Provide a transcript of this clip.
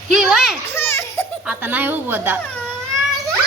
ही वय आता नाही उगवत दात.